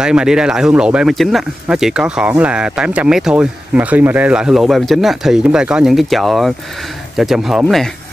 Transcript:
Đây mà đi ra lại hương lộ 39 á, nó chỉ có khoảng là 800 m thôi. Mà khi mà ra lại hương lộ 39 á, thì chúng ta có những cái chợ chợ Chòm Hổm nè.